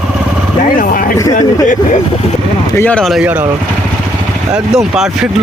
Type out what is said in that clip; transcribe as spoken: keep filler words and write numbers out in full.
এই জায়গাটা ভালো, এই জায়গাটা ভালো, একদম পারফেক্ট।